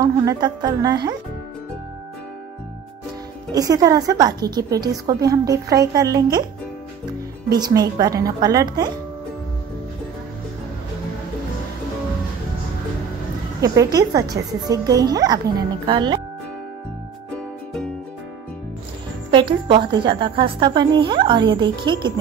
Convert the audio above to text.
होने तक तलना है। इसी तरह से बाकी की पेटीज को भी हम डीप फ्राई कर लेंगे। बीच में एक बार इन्हें पलट दें। ये पेटीज अच्छे से सिक गई हैं, अब इन्हें निकाल लें। पेटीज बहुत ही ज़्यादा खस्ता बनी है और ये देखिए कितनी